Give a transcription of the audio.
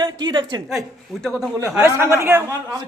কি দেখছেন? এই, ওইটা কথা বলে এই সাংবাদিকের।